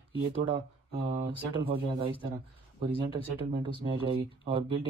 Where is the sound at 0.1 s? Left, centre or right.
Centre.